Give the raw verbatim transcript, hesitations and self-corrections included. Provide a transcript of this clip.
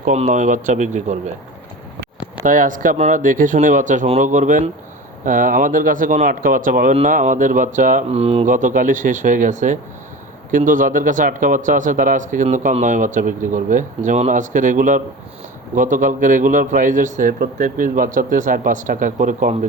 কম দামে বাচ্চা বিক্রি করবে। তাই আজকে আপনারা দেখে শুনে বাচ্চা সংগ্রহ করবেন। আমাদের কাছে কোনো আটকা বাচ্চা পাবেন না, আমাদের বাচ্চা গতকালই শেষ হয়ে গেছে। কিন্তু যাদের কাছে আটকা বাচ্চা আছে তারা আজকে কিন্তু কম দামে বাচ্চা বিক্রি করবে। যেমন আজকে রেগুলার, গতকালকে রেগুলার প্রাইজের চেয়ে প্রত্যেক পিস বাচ্চাতে চার পাঁচ টাকা করে কম।